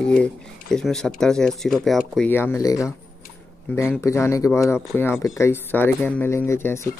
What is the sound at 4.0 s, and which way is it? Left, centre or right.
Speech, centre.